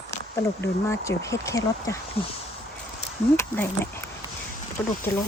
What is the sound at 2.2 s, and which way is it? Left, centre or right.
Speech, left.